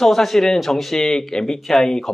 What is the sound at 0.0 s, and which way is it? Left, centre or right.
Speech, centre.